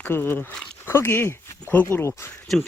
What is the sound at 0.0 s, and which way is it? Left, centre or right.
Speech, left.